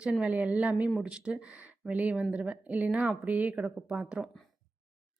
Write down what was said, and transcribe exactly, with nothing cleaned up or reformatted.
Kitchen வேலையை எல்லாமே முடிச்சுட்டு வெளியே வந்துடுவேன். இல்லைன்னா அப்படியே கிடக்கும் பாத்திரம்.